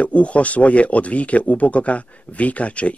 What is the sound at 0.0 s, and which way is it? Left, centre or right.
Speech, left.